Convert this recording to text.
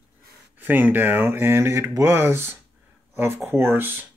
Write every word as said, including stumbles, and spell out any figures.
thing down, and it was, of course,